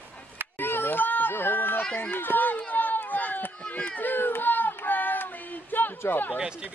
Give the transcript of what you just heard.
Man. Is there a hole in that thing? Good job, bud.